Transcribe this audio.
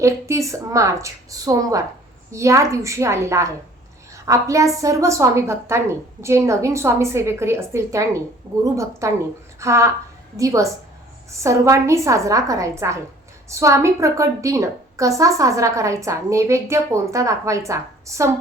31 मार्च सोमवार या दिवशी आलेला आहे. आपल्या सर्व स्वामी भक्तांनी, जे नवीन स्वामी सेवेकरी असतील त्यांनी, गुरुभक्तांनी हा दिवस सर्वांनी साजरा करायचा आहे. स्वामी प्रकट दिन कसा साजरा करायचा, नैवेद्य कोणता दाखवायचा,